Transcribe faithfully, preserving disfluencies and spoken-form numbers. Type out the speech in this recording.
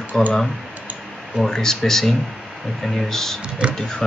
Column bolt spacing, you can use eighty-five.